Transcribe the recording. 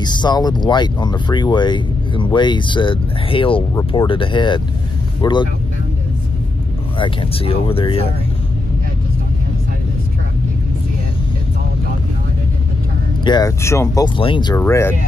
Solid white on the freeway, and Waze said hail reported ahead. We're looking. I can't see over there yet. Sorry. Yeah, just on the other side of this truck, you can see it. It's all dog-knotted at the turn. Yeah, it's showing both lanes are red.